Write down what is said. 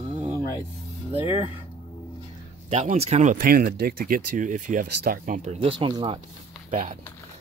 Right there. That one's kind of a pain in the dick to get to if you have a stock bumper. This one's not bad.